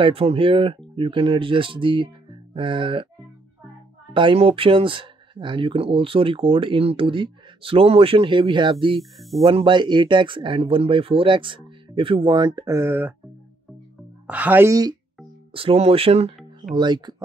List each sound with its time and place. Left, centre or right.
0.0 s speech: right
4.1 s speech: right
14.2 s speech: centre